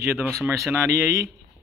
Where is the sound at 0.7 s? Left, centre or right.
Right.